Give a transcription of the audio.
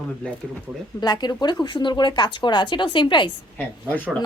হবে ব্ল্যাকের উপরে। ব্ল্যাকের উপরে খুব সুন্দর করে কাজ করা আছে। এটাও সেম প্রাইস? হ্যাঁ, 900 টাকা।